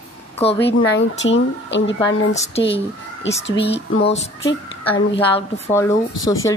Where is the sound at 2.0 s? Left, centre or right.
Centre.